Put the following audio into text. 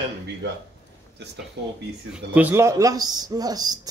And we got just the 4 pieces. Because last.